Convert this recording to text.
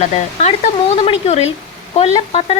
അടുത്ത 3 മണിക്കൂറിൽ കൊല്ലം, പത്തനംതിട്ട.